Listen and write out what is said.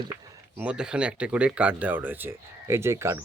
মধ্যেখানে একটা করে কাঠ দেওয়া রয়েছে। এই যে কাঠ।